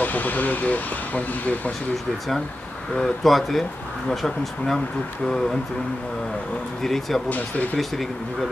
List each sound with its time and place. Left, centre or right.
0.0 s speech: left
3.0 s speech: centre
6.8 s speech: centre
7.2 s speech: left
7.7 s speech: centre